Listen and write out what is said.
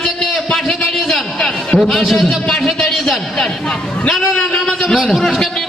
থেকে পাশে দাঁড়িয়ে যান। ওর পাশে যান। পাশে দাঁড়িয়ে যান। না না না, নামাজ না, না। পুরস্কার নিয়ে।